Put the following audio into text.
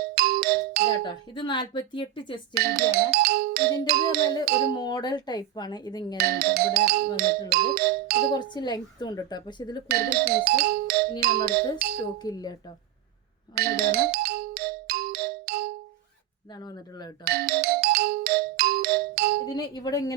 ഇതാട്ടോ, ഇത് 48 ചെസ്റ്റ് വീതിയാണ്. ഇതിന്റെത് പറഞ്ഞാൽ ഒരു മോഡൽ ടൈപ്പാണ്. ഇതിങ്ങനെയാണ് ഇവിടെ വന്നിട്ടുള്ളത്. ഇത് കുറച്ച് ലെങ്ത്തും ഉണ്ട് കേട്ടോ. പക്ഷെ ഇതിൽ കൂടുതൽ പീസ് ഇനി നമ്മുടെ അടുത്ത് സ്റ്റോക്ക് ഇല്ല കേട്ടോ. ഇതാണ് വന്നിട്ടുള്ളത് കേട്ടോ. ഇതിന് ഇവിടെ ഇങ്ങനെ.